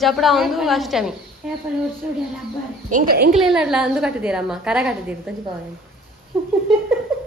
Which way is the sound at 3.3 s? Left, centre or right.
Centre.